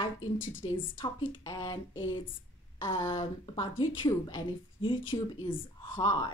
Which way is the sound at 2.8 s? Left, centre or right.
Centre.